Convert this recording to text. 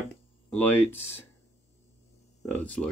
Lights. Those look